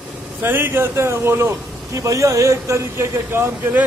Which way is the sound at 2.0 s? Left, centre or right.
Right.